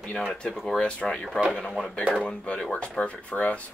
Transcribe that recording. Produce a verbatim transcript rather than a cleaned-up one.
You know, in a typical restaurant, you're probably gonna want a bigger one, but it works perfect for us.